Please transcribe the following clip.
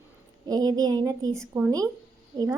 ఏది అయినా తీసుకొని ఇలా.